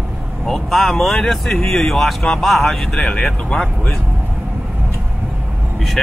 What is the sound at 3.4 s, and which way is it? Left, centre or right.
Speech, left.